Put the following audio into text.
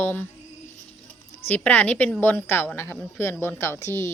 ม สีปราดนี่เป็นบอนเก่านะคะเพื่อนๆบอนเก่าที่